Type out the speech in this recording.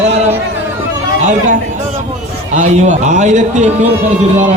ആർക്കാ? അയ്യോ, 1800 രൂപ ചുരിദാർ.